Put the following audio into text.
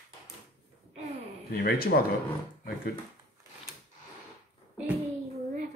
Can you reach him? I'll do it. No good. He will never.